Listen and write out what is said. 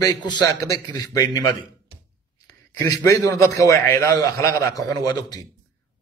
Ku saaqiday kirishbaynimadii. Kirishbayduna dadka way caydaayo, akhlaaqda ka xuna, waad ogtiin.